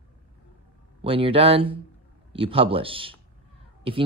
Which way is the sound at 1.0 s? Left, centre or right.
Centre.